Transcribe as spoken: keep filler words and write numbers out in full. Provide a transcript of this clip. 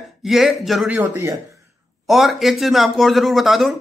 ये जरूरी होती है। और एक चीज मैं आपको और जरूर बता दूं।